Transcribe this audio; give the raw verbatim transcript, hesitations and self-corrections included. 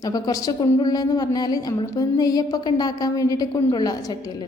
അപ്പോൾ കുറച്ച് കുണ്ടുള്ളതെന്ന് പറഞ്ഞാൽ നമ്മളിപ്പോൾ നെയ്യപ്പൊക്കെ ഉണ്ടാക്കാൻ വേണ്ടിയിട്ട് കുണ്ടുള്ള ചട്ടിയല്ലേ.